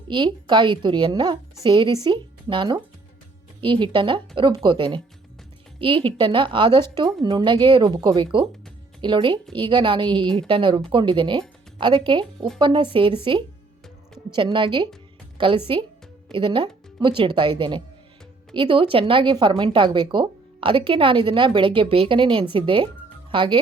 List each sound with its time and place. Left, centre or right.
0.1 s a woman's voice: centre
14.3 s speech: centre